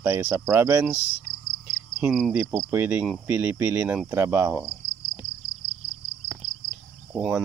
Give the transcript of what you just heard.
Tayo sa province, hindi po pwedeng pili-pili ng trabaho. Kung ano.